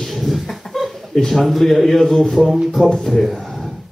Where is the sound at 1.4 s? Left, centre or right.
Centre.